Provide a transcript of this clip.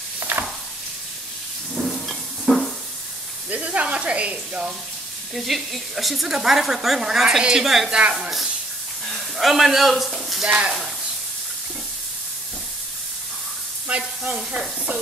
This is how much I ate, y'all. Did you? She took a bite of her third one. I gotta take two bites. That much. Oh, my nose. That much. My tongue hurts so.